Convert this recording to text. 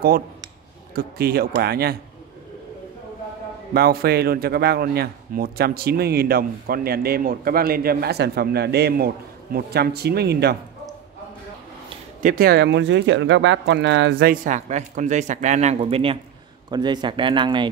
Cốt cực kỳ hiệu quả nha. Bao phê luôn cho các bác luôn nha. 190.000 đồng con đèn D1, các bác lên cho mã sản phẩm là D1, 190.000 đồng. Tiếp theo em muốn giới thiệu với các bác con dây sạc đây, con dây sạc đa năng của bên em. Con dây sạc đa năng này.